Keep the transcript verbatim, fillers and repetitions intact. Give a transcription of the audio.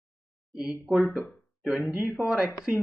equal to twenty four x.